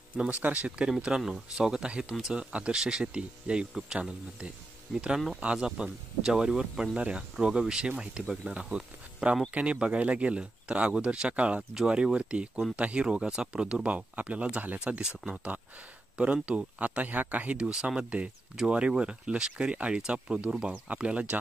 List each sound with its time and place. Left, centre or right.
0.2 s speech: right